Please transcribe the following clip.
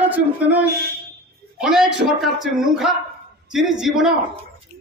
Chwng twnwi onek sorkar chwng nungkha chini jibono.